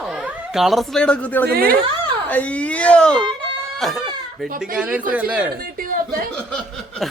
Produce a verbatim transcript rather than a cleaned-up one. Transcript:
Colour slide ഒക്കെ കുത്തി കിടക്കുന്നേ. അയ്യോ, വെഡിങ് ആനിവേഴ്സറി അല്ലേ?